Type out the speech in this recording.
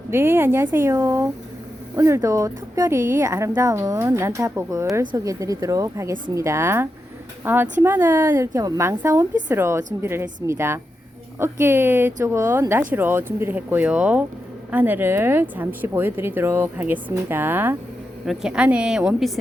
네, 안녕하세요. 오늘도 특별히 아름다운 난타복을 소개해 드리도록 하겠습니다. 치마는 이렇게 망사 원피스로 준비를 했습니다. 어깨 쪽은 나시로 준비를 했고요. 안에를 잠시 보여드리도록 하겠습니다. 이렇게 안에 원피스.